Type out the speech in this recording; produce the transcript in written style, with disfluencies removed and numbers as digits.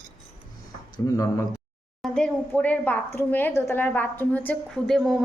এমনি নর্মাল। আমাদের উপরের বাথরুমে, দোতলার বাথরুম হচ্ছে খুদে।